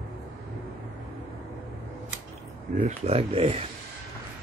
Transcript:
Just like that.